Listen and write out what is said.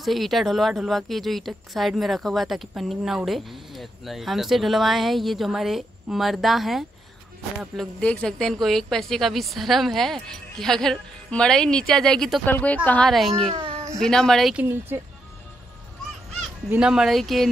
से ईटा ढलवा ढलवा के जो ईटा साइड में रखा हुआ है ताकि पन्नी ना उड़े, हमसे ढलवाए हैं। ये जो हमारे मर्दा हैं और आप लोग देख सकते हैं, इनको एक पैसे का भी शर्म है कि अगर मड़ई नीचे आ जाएगी तो कल को ये कहाँ रहेंगे। बिना मड़ई के नीचे, बिना मड़ई के।